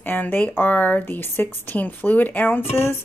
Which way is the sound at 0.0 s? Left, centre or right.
Left.